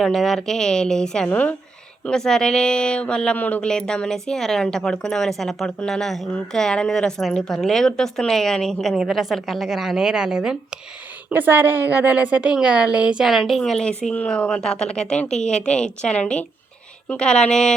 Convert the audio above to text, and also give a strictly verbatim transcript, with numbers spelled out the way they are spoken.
రెండున్నరకే లేచాను. ఇంకా సరేలే మళ్ళీ మూడుకు లేద్దామనేసి అరగంట పడుకుందామనేసి అలా పడుకున్నానా, ఇంకా ఏడ నిద్ర వస్తుందండి, పనులే గుర్తొస్తున్నాయి కానీ ఇంకా నిద్ర అసలు కళ్ళకి రానే రాలేదు. ఇంకా సరే కదా అనేసి అయితే ఇంకా లేచానండి. ఇంకా లేచి ఇంకా మా తాతలకైతే టీ అయితే ఇచ్చానండి. ఇంకా అలానే.